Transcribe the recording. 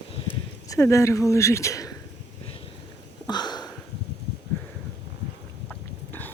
Це дерево лежить.